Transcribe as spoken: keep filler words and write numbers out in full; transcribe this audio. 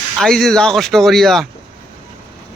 IG যা কষ্ট করিয়া।